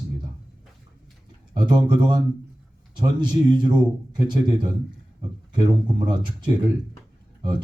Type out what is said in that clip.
또한 그동안 전시 위주로 개최되던 계룡군문화축제를